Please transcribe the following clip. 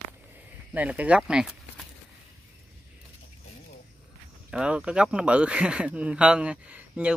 Đây là cái gốc này. Trời ơi, cái gốc nó bự hơn như.